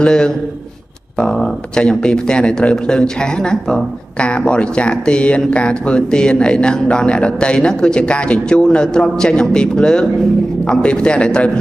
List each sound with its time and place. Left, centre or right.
0.0 s a man's voice: centre